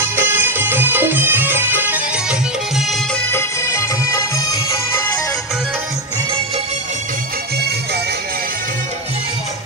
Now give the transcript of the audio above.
(no speech)